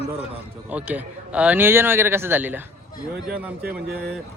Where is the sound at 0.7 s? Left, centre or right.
Centre.